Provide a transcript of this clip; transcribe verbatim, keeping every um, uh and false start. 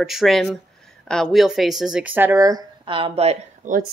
Trim, uh, wheel faces, et cetera. Uh, but let's